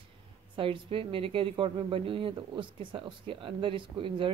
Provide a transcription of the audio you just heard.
Sides पे मेरे कैरीकॉट में बनी हुई हैं, तो उसके साथ उसके अंदर इसको इंसर्ट।